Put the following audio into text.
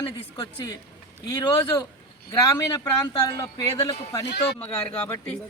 తీసుకొచ్చి ఈరోజు గ్రామీణ ప్రాంతాలలో పేదలకు పనితో గారు కాబట్టి.